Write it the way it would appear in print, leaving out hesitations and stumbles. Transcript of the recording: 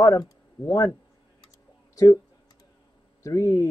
Bottom. 1, 2, 3.